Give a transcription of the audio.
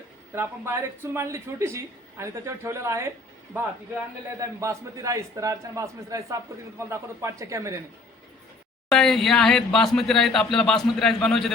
तर आपण बाहेर एक चूल मांडली छोटीशी आणि त्याच्यावर ठेवलेला आहे भात. इकडे आणलेले आहेत आम्ही बासमती राईस. तर अर्चना बासमती राईस साफ करते, मी तुम्हाला दाखवतो पाठच्या कॅमेऱ्याने. हे आहेत बासमती राईस. आपल्याला बासमती राईस बनवायचे.